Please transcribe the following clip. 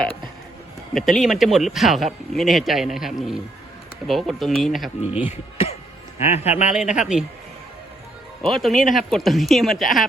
แบตเตอรี่มันจะหมดหรือเปล่าครับ ไม่แน่ใจนะครับ นี่ก็บอกว่ากดตรงนี้นะครับ นี่ ถัดมาเลยนะครับ นี่ โอ้ตรงนี้นะครับ กดตรงนี้มันจะอ้า